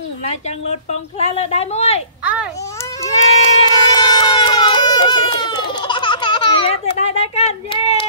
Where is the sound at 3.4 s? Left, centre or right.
Centre.